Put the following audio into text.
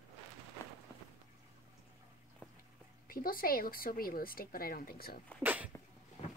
People say it looks so realistic, but I don't think so.